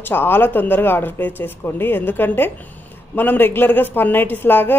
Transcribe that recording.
చాలా తొందరగా order place చేసుకోండి, ఎందుకంటే మనం రెగ్యులర్గా స్పన్ నైటీస్ లాగా.